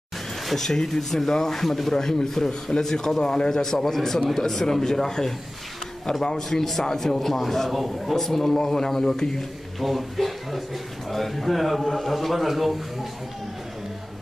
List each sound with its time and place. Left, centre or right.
0.6 s a man's voice: centre
7.7 s a man's voice: centre
8.2 s speech: centre
8.6 s a man's voice: left
9.8 s a man's voice: centre